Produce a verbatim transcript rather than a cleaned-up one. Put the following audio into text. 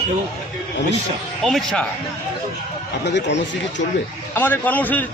এবং অমিত শাহ। অমিত শাহ। আপনাদের কর্মসূচি কি চলবে? আমাদের কর্মসূচি।